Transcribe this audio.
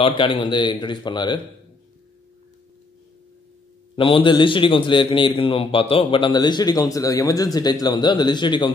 Lord Canning வந்து introduce பண்ணார். நம்ம வந்து லெஜிஸ்லேட்டிவ் கவுன்சில் ஏற்கனவே இருக்குன்னு நம்ம பார்த்தோம். பட் அந்த legislative council emergency டயத்தில் வந்து அந்த லெஜிஸ்லேட்டிவ் கவுன்சில்.